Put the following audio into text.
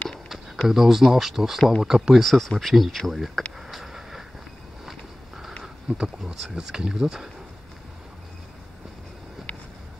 Когда узнал, что Слава КПСС вообще не человек. Вот такой вот советский анекдот.